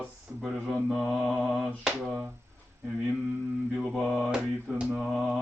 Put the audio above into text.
Бережа наша, він білобаріт.